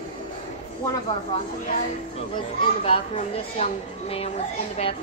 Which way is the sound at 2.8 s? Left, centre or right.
Left.